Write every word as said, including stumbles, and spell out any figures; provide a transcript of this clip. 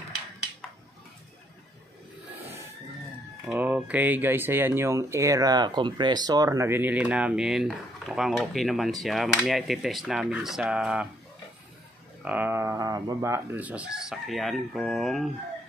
Okay guys, ayan yung air compressor na binili namin. Mukhang okay naman siya. Mamaya ititest namin sa uh, baba dun sa sasakyan kung